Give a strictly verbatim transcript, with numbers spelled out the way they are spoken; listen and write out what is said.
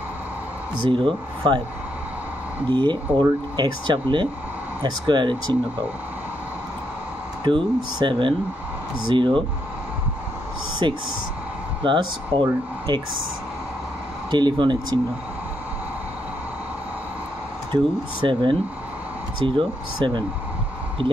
zero five দিয়ে alt x চাপলে স্কোয়ারের চিহ্ন পাবো। Two seven zero six plus alt X টেলিফোনের চিহ্ন। Two seven zero seven.